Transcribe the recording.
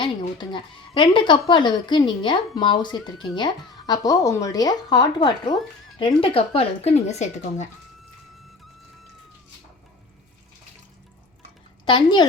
நீங்கள் ஊற்றுங்க. 2 கப்பு அளவுக்கு நீங்கள் மாவு சேர்த்துருக்கீங்க. அப்போது உங்களுடைய ஹாட் வாட்டரும் 2 கப்பு அளவுக்கு நீங்கள் சேர்த்துக்கோங்க. தண்ணி.